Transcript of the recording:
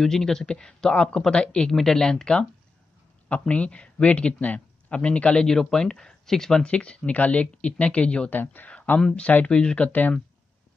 Use ही नहीं कर सकते। तो आपको पता है 1 मीटर लेंथ का अपनी वेट कितना है, आपने निकाले 0.616 निकाले, इतना केजी होता है। हम साइड पे यूज करते हैं।